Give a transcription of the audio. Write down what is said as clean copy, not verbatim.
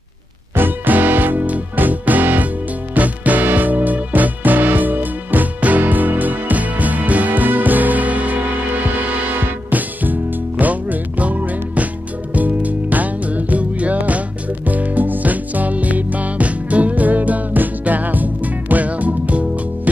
Glory, glory, hallelujah. Since I laid my burdens down, well, I'm